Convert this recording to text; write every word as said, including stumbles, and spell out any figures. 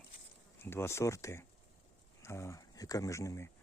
Два сорти, а яка між ними?